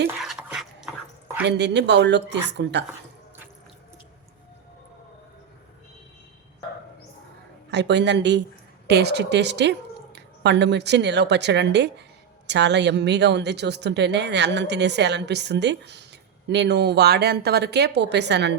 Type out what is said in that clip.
నేను దీన్ని బౌల్లోకి తీసుకుంటా. అయిపోయిందండి టేస్టీ టేస్టీ పండు మిర్చి నిలవ పచ్చడి అండి. చాలా యమ్మీగా ఉంది, చూస్తుంటేనే అన్నం తినేసేయాలనిపిస్తుంది. నేను వాడేంతవరకే పోపేశానండి.